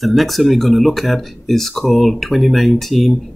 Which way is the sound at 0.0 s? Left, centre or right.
Centre.